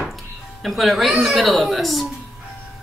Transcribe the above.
and put it right in the middle of this.